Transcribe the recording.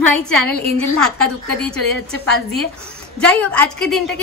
My channel. Angel ধাক্কা ধুক্কা দিয়ে চলে যাচ্ছে পাশ দিয়ে। যাই হোক, আজকের দিনটাকে।